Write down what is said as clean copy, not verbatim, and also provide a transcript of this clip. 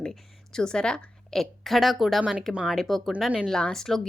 చూసారా, ఎక్కడా కూడా మనకి మాడిపోకుండా నేను లాస్ట్లో.